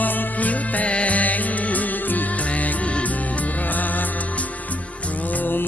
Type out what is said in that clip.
งผิวแตง ที่แกล้ง รา พรม